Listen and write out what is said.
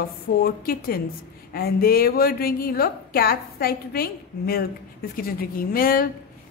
Four kittens, and they were drinking. Look, cats like to drink milk. This kitten drinking milk.